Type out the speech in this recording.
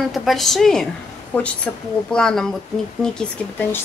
Это большие. Хочется по планам вот Никитский ботанический.